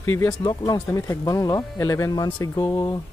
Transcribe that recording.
Previous vlog along sitame thekponlo, 11 months ago.